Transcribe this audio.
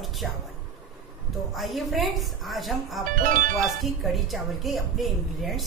चावल। तो आइए फ्रेंड्स, आज हम आपको उपवास की कढ़ी चावल के अपने इंग्रेडिएंट्स।